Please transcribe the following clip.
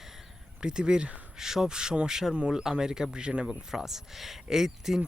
পৃথিবীর সব সমস্যার মূল আমেরিকা, ব্রিটেন এবং ফ্রান্স। এই তিন।